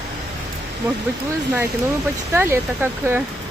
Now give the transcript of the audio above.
Может быть, вы знаете, но мы почитали, это как